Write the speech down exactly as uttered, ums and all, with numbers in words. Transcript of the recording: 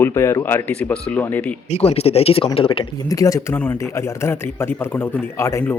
కోల్పోయారు ఆర్టీసీ బస్సుల్లో అనేది మీకు అనిపిస్తే దయచేసి కామెంట్లో పెట్టండి. ఎందుకు ఇలా చెప్తున్నాను అంటే అది అర్ధరాత్రి పది పదకొండు అవుతుంది. ఆ టైంలో.